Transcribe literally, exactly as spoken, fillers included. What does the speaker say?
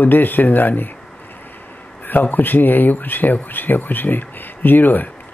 देश जिंदानी, कुछ नहीं है, ये कुछ नहीं है, कुछ नहीं है, कुछ नहीं, जीरो है।